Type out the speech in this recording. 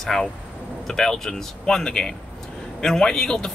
How the Belgians won the game. In White Eagle.